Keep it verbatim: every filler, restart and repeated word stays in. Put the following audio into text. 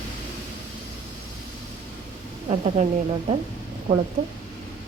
അട്ടക്കണ്ണിയിലോട്ട് കൊളുത്ത്.